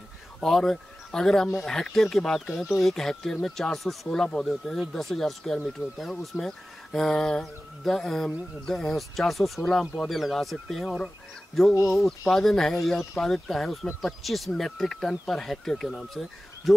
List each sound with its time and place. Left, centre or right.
0.4 s speech: centre